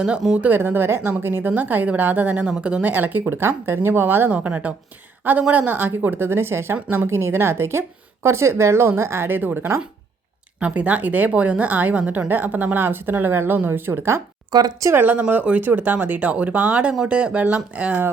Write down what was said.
ഒന്ന് മൂത്ത് വരുന്നത് വരെ നമുക്കിനി ഇതൊന്ന് കൈ വിടാതെ തന്നെ നമുക്കിതൊന്ന് ഇളക്കി കൊടുക്കാം. കരിഞ്ഞു പോവാതെ നോക്കണം കേട്ടോ. അതും കൂടെ ഒന്ന് ആക്കി കൊടുത്തതിന് ശേഷം നമുക്കിനി ഇതിനകത്തേക്ക് കുറച്ച് വെള്ളം ഒന്ന് ആഡ് ചെയ്ത് കൊടുക്കണം. അപ്പോൾ ഇതാ ഇതേപോലെ ഒന്ന് ആയി വന്നിട്ടുണ്ട്. അപ്പോൾ നമ്മൾ ആവശ്യത്തിനുള്ള വെള്ളം ഒന്ന് ഒഴിച്ചു കൊടുക്കാം. കുറച്ച് വെള്ളം നമ്മൾ ഒഴിച്ചു കൊടുത്താൽ മതി കേട്ടോ. ഒരുപാട് അങ്ങോട്ട് വെള്ളം